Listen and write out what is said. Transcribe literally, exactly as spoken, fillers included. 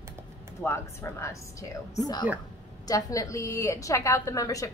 vlogs from us too. So yeah. Definitely check out the membership.